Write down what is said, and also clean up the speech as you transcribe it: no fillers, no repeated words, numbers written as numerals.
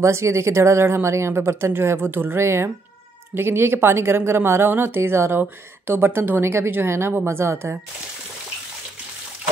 बस ये देखिए धड़ाधड़ हमारे यहाँ पे बर्तन जो है वो धुल रहे हैं। लेकिन ये कि पानी गरम गरम आ रहा हो ना, तेज़ आ रहा हो, तो बर्तन धोने का भी जो है ना वो मज़ा आता है।